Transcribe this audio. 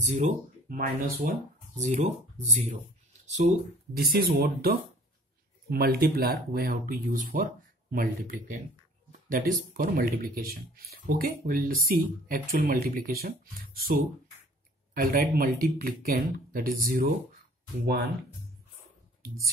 0 minus 1 0 0. So this is what the multiplier we have to use for multiplication, that is for multiplication. Okay, we'll see actual multiplication. So I'll write multiplicand, that is 0 1.